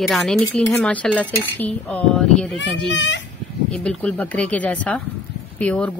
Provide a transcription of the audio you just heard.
ये रानें निकली हैं माशाल्लाह से इसकी। और ये देखें जी, ये बिल्कुल बकरे के जैसा प्योर।